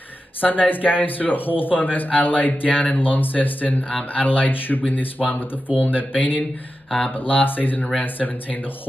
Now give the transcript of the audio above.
Sunday's games, so we've got Hawthorn versus Adelaide down in Launceston. Adelaide should win this one with the form they've been in. But last season in round 17, the